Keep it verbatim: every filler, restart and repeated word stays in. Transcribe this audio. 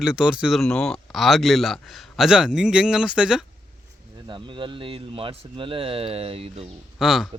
ತೋರಿಸಿದ್ರು ಆಗಲಿಲ್ಲ. ಅಜ್ಜ, ನಿಂಗೆ ಹೆಂಗೆ ಅನ್ನಿಸ್ತೆ ಅಜ್ಜ? ನಮಗಲ್ಲಿ ಇಲ್ಲಿ ಮಾಡಿಸಿದ್ಮೇಲೆ ಇದು. ಹಾಂ.